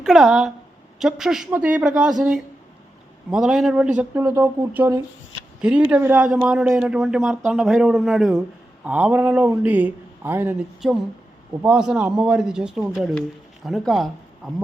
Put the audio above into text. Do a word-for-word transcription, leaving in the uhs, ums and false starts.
ఇక్కడ చక్షుష్మతి ప్రకాశిని మొదలైనటువంటి శక్తులతో కూర్చొని కిరీట విరాజమానుడైనటువంటి మార్తాండ భైరవుడు ఉన్నాడు. ఆవరణలో ఉండి ఆయన నిత్యం ఉపాసన అమ్మవారిది చేస్తూ ఉంటాడు. కనుక అమ్మ.